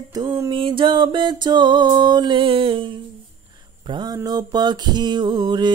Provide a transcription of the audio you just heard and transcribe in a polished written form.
তুমি যাবে চলে, প্রাণ পাখি উড়ে।